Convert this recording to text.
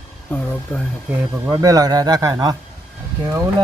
ပကဘၣ်ဘဲၣ်လီၤကဒါတၢ်ခါနီၤ. ကဲအိၣ်လ